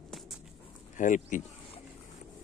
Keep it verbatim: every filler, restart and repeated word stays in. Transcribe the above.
Helpi.